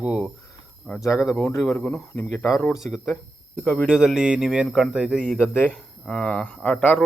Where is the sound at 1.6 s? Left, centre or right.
Left.